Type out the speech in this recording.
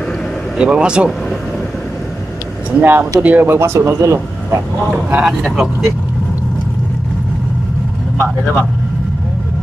Dia baru masuk. Senyap tu dia baru masuk nozzle tu. Ha, dia dah keluar putih. Lemak dia lemak.